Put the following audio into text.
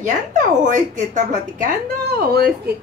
Llanto o es que está platicando o es que...